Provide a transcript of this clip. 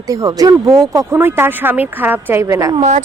হবে। একজন বউ কখনোই তার স্বামীর খারাপ চাইবে না। মা।